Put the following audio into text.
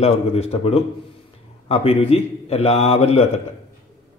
എല്ലാവർക്കും ഇത് ഇഷ്ടപ്പെടും. അപ്പോൾ ഈ രുചി എല്ലാവരിലും എത്തട്ടെ.